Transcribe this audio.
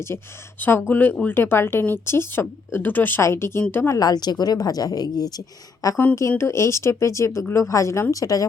সবগুলোই উল্টে পাল্টে নিচ্ছি, সব দুটো সাইডই কিন্তু আমার লালচে করে ভাজা হয়ে গিয়েছে। এখন কিন্তু এই স্টেপে যেগুলো ভাজলাম সেটা।